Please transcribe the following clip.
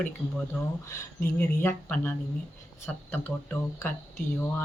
படிக்கும்போதோ நீங்கள் ரியாக்ட் பண்ணாதீங்க. சத்தம் போட்டோ கத்தியோ.